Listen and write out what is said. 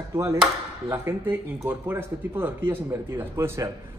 Actuales, la gente incorpora este tipo de horquillas invertidas. Puede ser